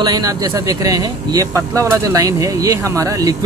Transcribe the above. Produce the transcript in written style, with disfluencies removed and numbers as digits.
Line आप जैसा देख रहे हैं, ये पतला वाला जो लाइन है ये हमारा लिक्विड।